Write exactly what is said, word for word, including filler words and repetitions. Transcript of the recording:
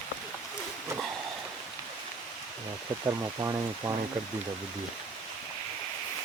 ખેતરમાં પાણી પાણી કરી દીધું બધી.